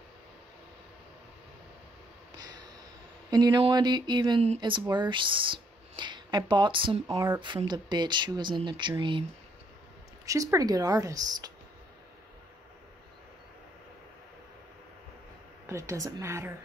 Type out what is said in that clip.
And you know what even is worse? I bought some art from the bitch who was in the dream. She's a pretty good artist. But it doesn't matter.